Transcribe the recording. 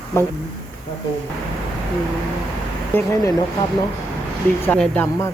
บาง เช็คให้หน่อยเนาะครับเนาะดีใจดำมาก